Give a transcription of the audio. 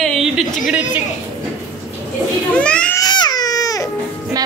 डिचिक डिचिक। मैं।